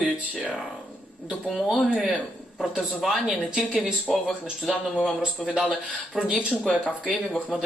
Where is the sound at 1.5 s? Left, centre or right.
Centre.